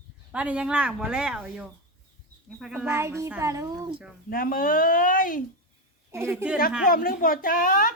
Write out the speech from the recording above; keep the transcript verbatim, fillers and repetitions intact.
บ้านนี้ยังล่างบ่แล้วอยู่ ยังพากันล่าง สบายดีป่ะลุง น้ำเอ้ย ไม่ได้จืด จักความหรือบ่จัก